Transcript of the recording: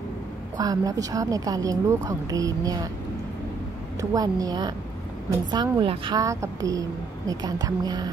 ความรับผิดชอบในการเลี้ยงลูกของดรีมเนี่ย ทุกวันนี้ มันสร้างมูลค่ากับดรีมในการทำงาน